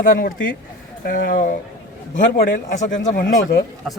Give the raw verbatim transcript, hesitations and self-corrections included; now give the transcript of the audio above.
पदांवरती अ, भर पडेल असं त्यांचं म्हणणं होतं. असं.